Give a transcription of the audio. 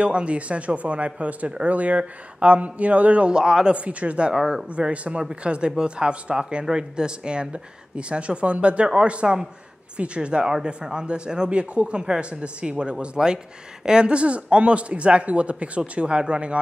On the Essential phone I posted earlier, you know, there's a lot of features that are very similar because they both have stock Android, this and the Essential phone, but there are some features that are different on this, and it'll be a cool comparison to see what it was like. And this is almost exactly what the Pixel 2 had running on.